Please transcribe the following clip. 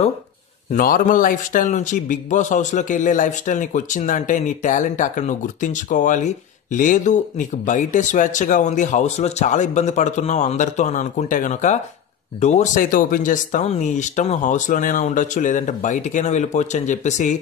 Normal life style నుంచి big boss హౌస్లోకి వెళ్ళే లైఫ్ స్టైల్ నీకు వచ్చిందంటే నీ టాలెంట్ అక్కడ నువ్వు గుర్తించుకోవాలి. లేదు నీకు బయటే స్వేచ్ఛగా ఉంది, హౌస్లో చాలా ఇబ్బంది పడుతున్నావు అందరితో అని అనుకుంటే కనుక డోర్స్ అయితే ఓపెన్ చేస్తాం, నీ ఇష్టం, నువ్వు హౌస్లోనైనా ఉండొచ్చు లేదంటే బయటకైనా వెళ్ళిపోవచ్చు అని చెప్పేసి.